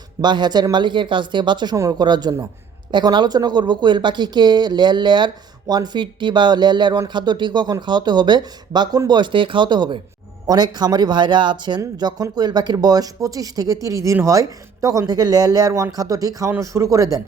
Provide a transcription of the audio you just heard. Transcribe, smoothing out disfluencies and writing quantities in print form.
বা হ্যাচারির মালিকের কাছ থেকে বাচ্চা সংগ্রহ করার জন্য। এখন আলোচনা করব কোয়েল পাখিকে layer layer one ফিটটি বা layer layer one খাদ্যটি কখন খাওয়াতে হবে বা কোন বয়স থেকে খাওয়াতে হবে। অনেক খামারি ভাইরা আছেন, যখন কোয়েল পাখির বয়স 25 থেকে 30 দিন হয় তখন থেকে layer layer one খাদ্যটি খাওয়ানো শুরু করে দেন।